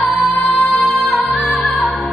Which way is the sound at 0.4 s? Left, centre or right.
Centre.